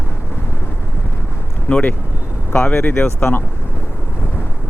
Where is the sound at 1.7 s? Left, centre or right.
Left.